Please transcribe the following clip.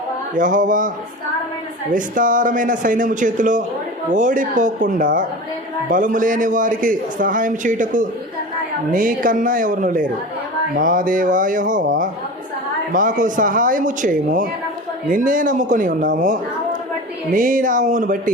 యెహోవా, విస్తారమైన సైన్యము చేతిలో ఓడిపోకుండా బలము లేని వారికి సహాయం చేయుటకు నీకన్నా ఎవరును లేరు. మా దేవా యెహోవా, మాకు సహాయము చేయము. నిన్నే నమ్ముకొని ఉన్నాము. నీ నామమును బట్టి.